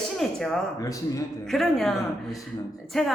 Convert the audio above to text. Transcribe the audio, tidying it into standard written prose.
열심히 했죠. 열심히 해야 돼요. 그럼요. 이거는 열심히 해야죠. 제가.